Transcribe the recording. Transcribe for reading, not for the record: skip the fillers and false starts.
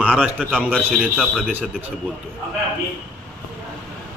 महाराष्ट्र कामगार सेनेचा प्रदेशाध्यक्ष बोलतोय.